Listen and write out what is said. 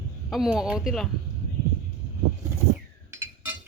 เอาหมวกออกติล่ะ